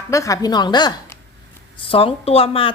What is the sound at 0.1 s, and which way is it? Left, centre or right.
A woman's voice, centre.